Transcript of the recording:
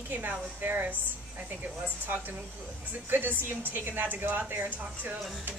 He came out with Varys, I think it was, and talked to him. Is it good to see him taking that to go out there and talk to him? And